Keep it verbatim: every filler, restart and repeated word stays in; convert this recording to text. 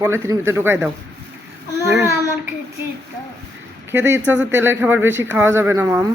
পলিথিনের ভিতরে ঢোকাই দাও। আমার আমার খেতে ইচ্ছা। খেতে ইচ্ছা আছে, তেলের খাবার বেশি খাওয়া যাবে না মাম।